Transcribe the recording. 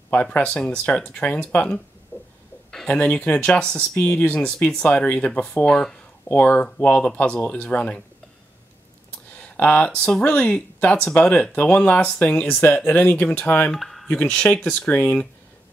By pressing the Start the Trains button. And then you can adjust the speed using the speed slider either before or while the puzzle is running. So really, that's about it. The one last thing is that at any given time, you can shake the screen.